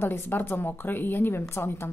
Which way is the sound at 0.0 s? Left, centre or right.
Left.